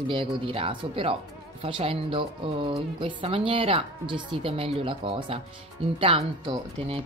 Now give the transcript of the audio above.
Sbiego di raso, però facendo in questa maniera gestite meglio la cosa. Intanto tenete.